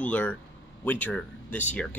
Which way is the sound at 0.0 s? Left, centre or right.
Centre.